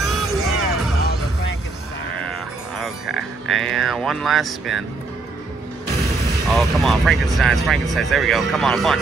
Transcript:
Yeah, okay. And one last spin. Oh, come on. Frankenstein's, Frankenstein's. There we go. Come on, a bunch.